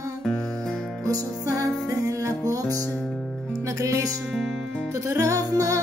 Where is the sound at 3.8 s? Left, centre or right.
Right.